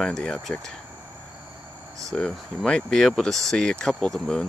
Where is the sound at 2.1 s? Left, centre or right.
Centre.